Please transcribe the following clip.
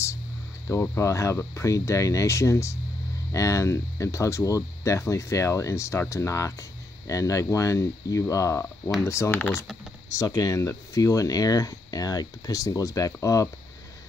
They will probably have pre-detonations, and plugs will definitely fail and start to knock. And like when the cylinder goes sucking in the fuel and air, and like the piston goes back up.